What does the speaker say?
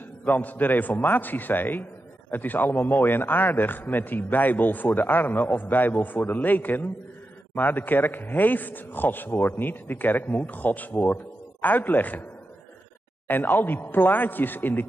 Want de Reformatie zei, het is allemaal mooi en aardig met die Bijbel voor de armen of Bijbel voor de leken, maar de kerk heeft Gods woord niet, de kerk moet Gods woord uitleggen. En al die plaatjes in de